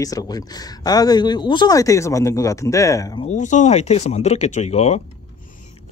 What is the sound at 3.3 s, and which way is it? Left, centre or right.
Speech, left.